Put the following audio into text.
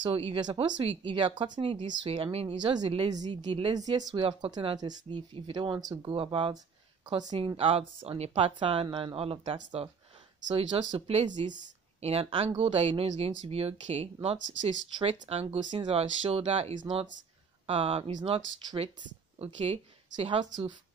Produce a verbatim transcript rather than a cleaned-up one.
So if you're supposed to, if you are cutting it this way, I mean, it's just the lazy, the laziest way of cutting out a sleeve if you don't want to go about cutting out on a pattern and all of that stuff. So it's just to place this in an angle that you know is going to be okay, not a straight angle, since our shoulder is not um is not straight. Okay, so you have to